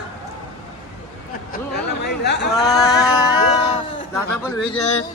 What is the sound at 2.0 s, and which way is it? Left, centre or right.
Speech, left.